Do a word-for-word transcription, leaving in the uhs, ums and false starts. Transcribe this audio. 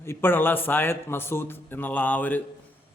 ഇപ്പോഴുള്ള സായദ് മസൂദ് എന്നുള്ള ആ ഒരു.